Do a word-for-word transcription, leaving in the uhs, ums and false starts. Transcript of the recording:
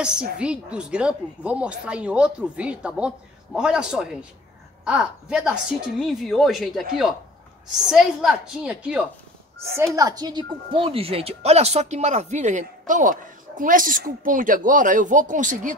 Esse vídeo dos grampos vou mostrar em outro vídeo, tá bom? Mas olha só, gente. A Vedacit me enviou, gente, aqui, ó, seis latinhas aqui, ó. Seis latinhas de cupom, de gente. Olha só que maravilha, gente. Então, ó, com esses cupons de agora, eu vou conseguir